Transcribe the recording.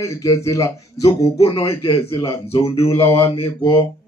Ĩkesĩla, nzũkũkũ no ĩkesĩla, nzou ndĩũlawa nĩ kwoo.